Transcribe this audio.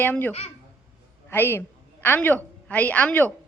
આમ જો, હા, એમ આમ જો, હા, આમ જો.